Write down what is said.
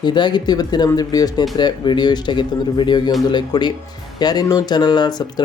ಇದಾಗಿತ್ತು ಇವತ್ತಿನ ಒಂದು ವಿಡಿಯೋ ಸ್ನೇಹಿತರೆ. ವಿಡಿಯೋ ಇಷ್ಟ ಆಗಿತ್ತು ಅಂದರೆ ವಿಡಿಯೋಗೆ ಒಂದು ಲೈಕ್ ಕೊಡಿ. ಯಾರಿನ್ನೂ ಚಾನಲ್ನ ಸಬ್ಸ್ಕ್ರೈಬ್.